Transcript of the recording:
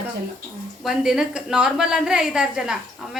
ಒಂದ್ ದಿನಕ್ಕೆ ನಾರ್ಮಲ್ ಅಂದ್ರೆ ಐದಾರು ಜನ. ಆಮೇಲೆ.